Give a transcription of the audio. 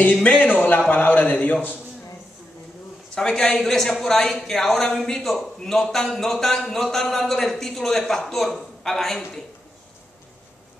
Y menos la palabra de Dios. ¿Sabe que hay iglesias por ahí que ahora mismo no están dándole el título de pastor a la gente?